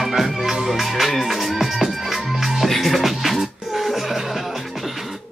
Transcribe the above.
Man. Going crazy.